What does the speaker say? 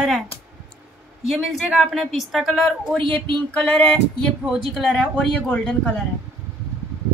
है। ये मिल जाएगा आपने पिस्ता कलर, और ये पिंक कलर है, ये फ्रोजी कलर है और ये गोल्डन कलर है।